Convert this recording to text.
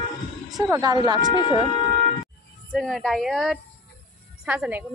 सोरबा गारि लाखिफैखो। जोङो दायो साजायनायखौ।